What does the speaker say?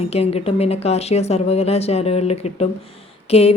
വാങ്ങിക്കാൻ കിട്ടും. പിന്നെ കാർഷിക സർവകലാശാലകളിൽ കിട്ടും.